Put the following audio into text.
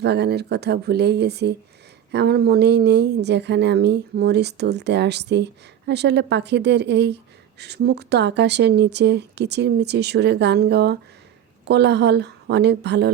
বাগানের কথা ভুলেই গেছি, আমার মনেই নেই যেখানে আমি মরিচ তুলতে আসছি। আসলে পাখিদের এই মুক্ত আকাশের নিচে কিচিরমিচির সুরে গান গাওয়া কোলাহল অনেক ভালো।